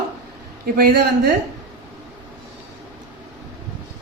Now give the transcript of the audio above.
இப்போ இதை வந்து